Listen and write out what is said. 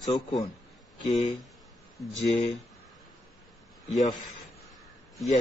चौकोन KJFH.